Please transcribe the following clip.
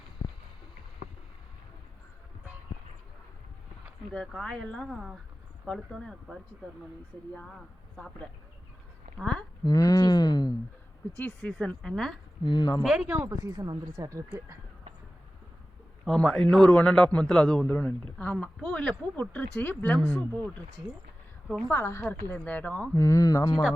இந்த காயெல்லாம் பழுத்தோன்னு எனக்கு பறிச்சு தரணும் நீ, சரியா? சாப்பிட. ஆ. பிச்சி சீசன் என்ன? ஆமாம். பேரிக்காவும் இப்போ சீசன் வந்துருச்சாட்டிருக்கு. ஆமாம், இன்னொரு 1.5 மந்த்தில் அதுவும் வந்துடும் நினைக்கிறேன். ஆமாம், பூ இல்லை, பூ விட்டுருச்சு, ப்ளம்ஸும் பூ விட்டுருச்சு. ரொம்ப அழகா இருக்குல்ல இந்த இடம்? ஆமாம்.